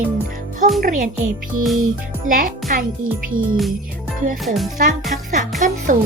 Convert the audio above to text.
ห้องเรียน AP และ IEP เพื่อเสริมสร้างทักษะขั้นสู